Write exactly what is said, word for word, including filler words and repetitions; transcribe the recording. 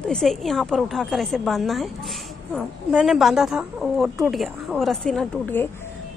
तो इसे यहाँ पर उठाकर ऐसे बांधना है। मैंने बांधा था, वो टूट गया, वो रस्सी ना टूट गई।